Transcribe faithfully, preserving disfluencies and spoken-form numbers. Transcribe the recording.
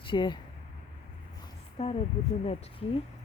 Stare budyneczki.